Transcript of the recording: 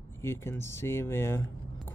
You can see we're